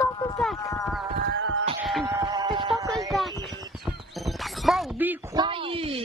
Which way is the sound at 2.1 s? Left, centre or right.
Centre.